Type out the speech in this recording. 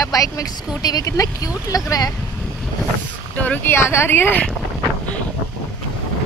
Bike में, scooty में कितना क्यूट लग रहा है। डोरू की याद आ रही है।